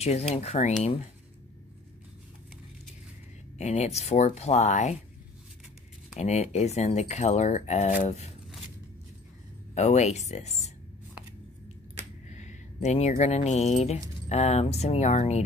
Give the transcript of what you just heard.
Is in cream, and it's 4-ply, and it is in the color of Oasis. Then you're going to need some yarn needles.